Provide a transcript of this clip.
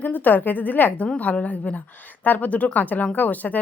কিন্তু তরকারিতে দিলে একদমই ভালো লাগবে না। তারপর দুটো কাঁচা লঙ্কা ওর সাথে।